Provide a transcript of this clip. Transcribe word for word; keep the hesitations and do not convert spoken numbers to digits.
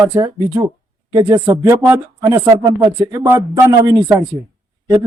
છે. બીજું કે જે સભ્યપદ અને સરપંચ પદ છે એ બધા નવી નિશાળ છે. એટલે.